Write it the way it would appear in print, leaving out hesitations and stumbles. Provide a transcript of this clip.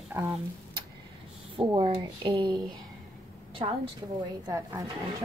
For a challenge giveaway that I'm entering.